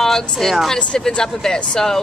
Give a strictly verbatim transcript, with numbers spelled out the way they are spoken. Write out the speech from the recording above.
Yeah. And kind of stiffens up a bit. So.